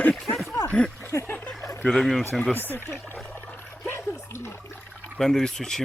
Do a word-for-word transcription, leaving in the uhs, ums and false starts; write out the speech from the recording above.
Göremiyorum seni dost. Ben de bir su içeyim.